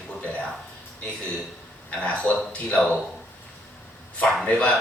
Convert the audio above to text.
พูดไปแล้ว นี่คืออนาคตที่เรา ฝันไว้ว่า